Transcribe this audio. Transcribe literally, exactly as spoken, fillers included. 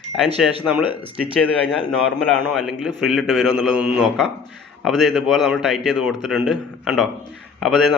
അതിന് ശേഷം നമ്മൾ സ്റ്റിച്ച് ചെയ്ത് കഴിഞ്ഞാൽ നോർമലാണോ അല്ലെങ്കിൽ ഫ്രില്ലിട്ട് വരുമോ എന്നുള്ളതൊന്ന് നോക്കാം. അപ്പോൾ ഇത് ഇതുപോലെ നമ്മൾ ടൈറ്റ് ചെയ്ത് കൊടുത്തിട്ടുണ്ട്, കണ്ടോ? അപ്പോൾ ഇത്.